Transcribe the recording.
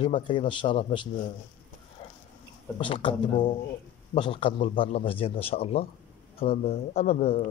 اليوم كاين الشرف باش نقدموا البرنامج ديالنا ان شاء الله امام.